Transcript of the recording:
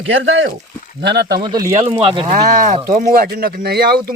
ઘેર જાય. ના ના, તમે તો લઈ આલું હું આગળ. હા, તો હું વાટી નહીં આવું. તું.